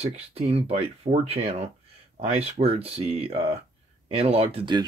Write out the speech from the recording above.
16-byte 4-channel I2C analog to digital.